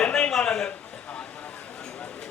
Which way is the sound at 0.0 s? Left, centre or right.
Centre.